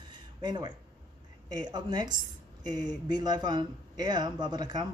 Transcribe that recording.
But anyway, up next, Be Live on Air, baba.com.